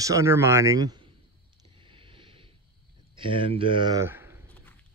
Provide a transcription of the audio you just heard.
Undermining and.